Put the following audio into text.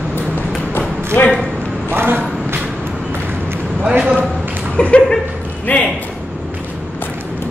Woi, mana? Mana itu? Nih.